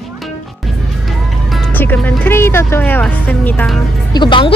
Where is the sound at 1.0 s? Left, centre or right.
Centre.